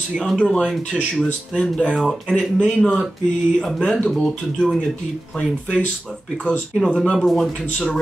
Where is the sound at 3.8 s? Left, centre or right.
Left.